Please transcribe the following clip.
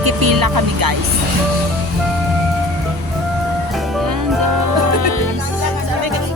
Kipila kami, guys. Ayan, guys.